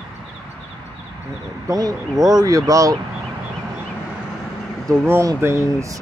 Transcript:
Don't worry about the wrong things.